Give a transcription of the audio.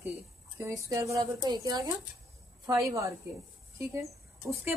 K, Q square बराबर का क्या आ गया 5rk, ठीक है। उसके।